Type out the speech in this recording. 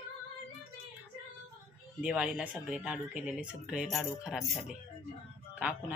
दिवाळीला सगळे लाडू केलेले, सगळे लाडू खराब झाले. का कुणा.